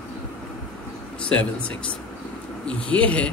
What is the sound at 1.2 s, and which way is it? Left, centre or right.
Speech, centre.